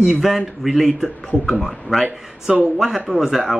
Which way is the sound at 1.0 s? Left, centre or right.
Centre.